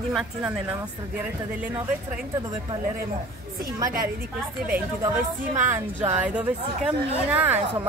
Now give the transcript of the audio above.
Di mattina nella nostra diretta delle 9:30, dove parleremo, sì, magari di questi eventi dove si mangia e dove si cammina, insomma.